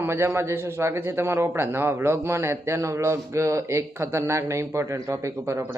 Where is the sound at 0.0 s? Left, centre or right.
Right.